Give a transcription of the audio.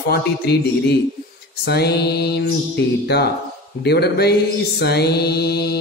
43 degree. Sin theta divided by sin.